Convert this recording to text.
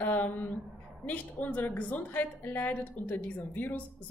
Nicht unsere Gesundheit leidet unter diesem Virus,